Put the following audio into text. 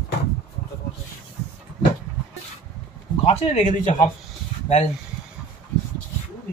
গাছে রেখে দিয়েছে হাফ ব্যালেন্স।